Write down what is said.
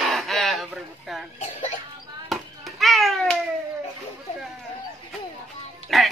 Perebutan.